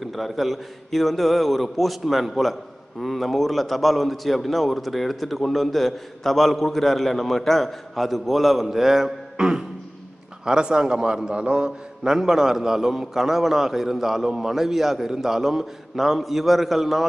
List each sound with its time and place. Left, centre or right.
0.0 s a man's voice: centre